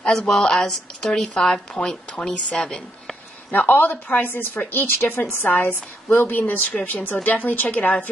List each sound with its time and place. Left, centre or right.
0.0 s speech: centre
3.5 s a woman's voice: left